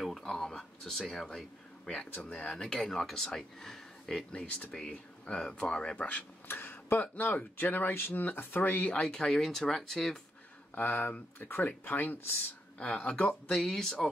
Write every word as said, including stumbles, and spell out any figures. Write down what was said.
Armour to see how they react on there. And again, like I say, it needs to be uh, via airbrush. But no, Generation three A K Interactive um, acrylic paints. Uh, I got these off.